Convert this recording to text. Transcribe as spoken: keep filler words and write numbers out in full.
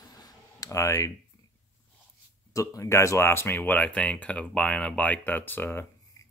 I the guys will ask me what I think of buying a bike that's uh,